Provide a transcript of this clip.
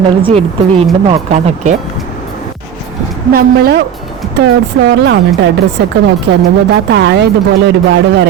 Energy എടുത്ത് വീണ്ടും നോക്കാന്നൊക്കെ. നമ്മൾ തേർഡ് ഫ്ലോറിലാണ് കേട്ടോ ഡ്രസ്സൊക്കെ നോക്കി വന്നത്. അതാ താഴെ ഇതുപോലെ ഒരുപാട്.